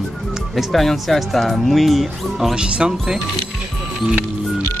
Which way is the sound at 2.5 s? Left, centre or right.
Centre.